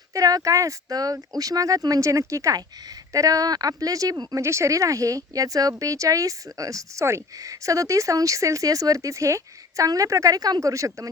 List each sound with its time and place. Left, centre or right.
0.1 s speech: right